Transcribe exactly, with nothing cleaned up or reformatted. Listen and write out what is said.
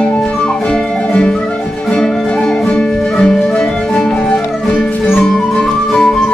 (no speech)